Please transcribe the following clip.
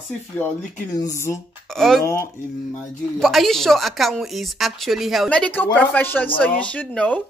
As if you're licking nzu, you know, in Nigeria. But are you sure akanwu is actually healthy? Medical profession, so you should know.